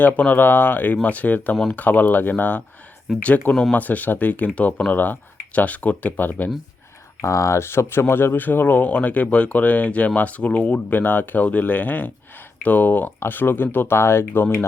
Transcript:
আপনারা এই মাছের তেমন খাবার লাগে না, যে কোনো মাছের সাথেই কিন্তু আপনারা চাষ করতে পারবেন। আর সবচেয়ে মজার বিষয় হলো, অনেকেই ভয় করে যে মাছগুলো উঠবে না খেয়াও দিলে, হ্যাঁ, তো আসলে কিন্তু তা একদমই না।